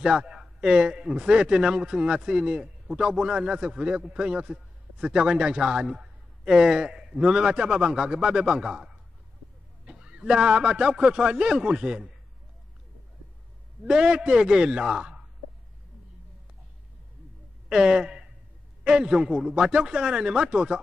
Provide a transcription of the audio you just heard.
Ngisethe nami ukuthi ngingathini, kutawubonana nase kuvele kuphenywa ukuthi sitakwenda njani, noma bataba bangaki, babe bangaki la batawukhethwa le nkundleni, bete ke la endlunkulu bathe kuhlangana nemadoda.